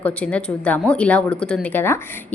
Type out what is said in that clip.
వచ్చిందో చూద్దాము. ఇలా ఉడుకుతుంది కదా.